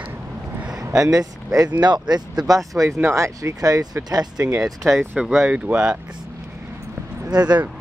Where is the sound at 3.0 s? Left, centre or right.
Right.